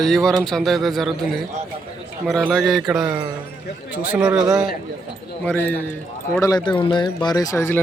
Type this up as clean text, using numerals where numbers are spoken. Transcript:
ఈ వారం సంత అయితే జరుగుతుంది. మరి అలాగే ఇక్కడ చూస్తున్నారు కదా, మరి కోడలు అయితే ఉన్నాయి భారీ సైజులో.